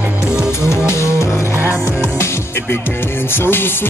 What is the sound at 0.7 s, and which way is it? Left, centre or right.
Music, left.